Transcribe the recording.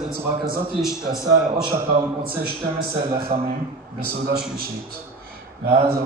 בצורה כזאת, שתעשה או שאתה רוצה 12 לחמים בסעודה שלישית. ואז.